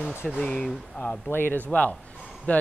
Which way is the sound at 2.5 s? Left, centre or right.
Left.